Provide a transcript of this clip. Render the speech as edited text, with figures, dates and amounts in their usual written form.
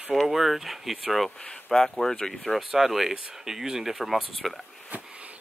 Forward, you throw backwards, or you throw sideways. You're using different muscles for that.